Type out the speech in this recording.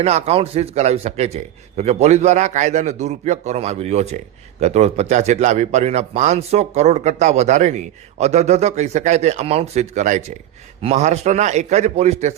એના account seize કરાવી શકે છે. જોકે પોલીસ દ્વારા કાયદાનો દુરુપયોગ કરવામાં આવી રહ્યો છે. ગતરોજ 50 જેટલા વેપારીઓના 500 કરોડ કરતાં વધારેની અધધધ કહી શકાય તે અમાઉન્ટ સીઝ કરાય છે. મહારાષ્ટ્રના એક જ પોલીસ સ્ટેશન.